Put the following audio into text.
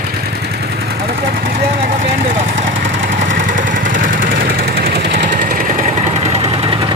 Holstein Friesian একটা ব্যান্ডের বাচ্চা।